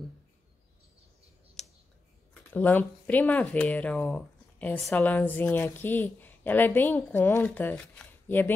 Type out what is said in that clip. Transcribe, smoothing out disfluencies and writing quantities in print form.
Lã primavera, ó. Essa lãzinha aqui, ela é bem em conta e é bem